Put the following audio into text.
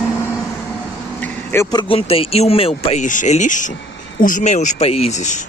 Eu perguntei, e o meu país é lixo? Os meus países?